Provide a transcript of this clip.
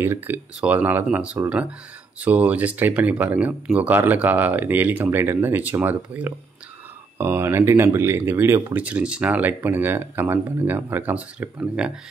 இருக்குது. ஸோ அதனால தான் நான் சொல்கிறேன். So just try பண்ணி பாருங்கள். உங்கள் காரில் இந்த எலி கம்ப்ளைண்ட் இருந்தால் நிச்சயமாக அது போயிடும். நன்றி நண்பர்களே. இந்த வீடியோ பிடிச்சிருந்துச்சின்னா லைக் பண்ணுங்கள், கமெண்ட் பண்ணுங்கள், மறக்காமல் சப்ஸ்கிரைப் பண்ணுங்கள்.